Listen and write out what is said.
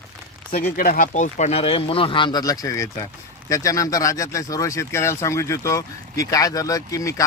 सगळीकडे हा पाऊस पडणार आहे, म्हणून हा अंदाज लक्षात घ्यायचा. त्याच्यानंतर राज्यातल्या सर्व शेतकऱ्याला सांगू इच्छितो की काय झालं की मी काल.